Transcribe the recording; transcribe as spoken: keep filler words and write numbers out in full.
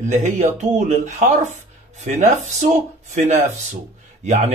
اللي هي طول الحرف في نفسه في نفسه. يعني.